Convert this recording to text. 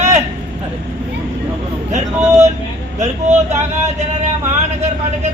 घरकुल घरकुल जागा देणाऱ्या महानगरपालिकेत.